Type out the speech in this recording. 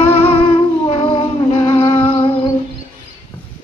Home now.